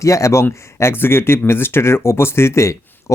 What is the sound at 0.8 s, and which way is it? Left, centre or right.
Speech, left.